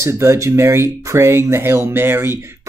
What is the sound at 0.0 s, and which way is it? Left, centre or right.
Speech, right.